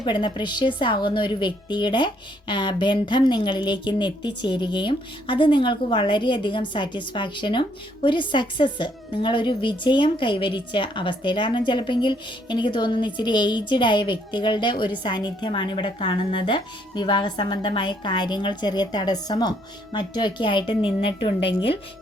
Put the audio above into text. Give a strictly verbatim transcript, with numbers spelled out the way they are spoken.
പെടുന്ന പ്രഷ്യസ് ആകുന്ന ഒരു വ്യക്തിയുടെ ബന്ധം നിങ്ങളിലേക്ക് ഇന്ന് എത്തിച്ചേരുകയും അത് നിങ്ങൾക്ക് വളരെയധികം സാറ്റിസ്ഫാക്ഷനും ഒരു സക്സസ്, നിങ്ങളൊരു വിജയം കൈവരിച്ച അവസ്ഥയിൽ. കാരണം ചിലപ്പോഴെങ്കിൽ എനിക്ക് തോന്നുന്നു ഇച്ചിരി ഏജ്ഡായ വ്യക്തികളുടെ ഒരു സാന്നിധ്യമാണ് ഇവിടെ കാണുന്നത്. വിവാഹ സംബന്ധമായ കാര്യങ്ങൾ ചെറിയ തടസ്സമോ മറ്റോ ഒക്കെ ആയിട്ട് നിന്നിട്ടുണ്ടെങ്കിൽ.